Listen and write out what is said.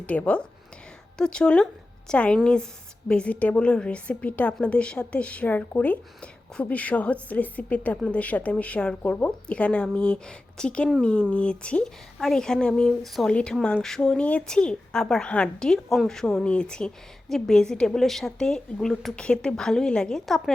Vegetable. তো চলুন Chinese ভেজিটেবলের রেসিপিটা আপনাদের সাথে শেয়ার করি। খুবই সহজ রেসিপিতে আপনাদের সাথে আমি শেয়ার করব। এখানে আমি চিকেন নিয়ে নিয়েছি, আর এখানে আমি সলিড মাংসও নিয়েছি, আবার হাড্ডির অংশও নিয়েছি। যে ভেজিটেবলের সাথে এগুলো একটু খেতে ভালোই লাগে। তো আপনারা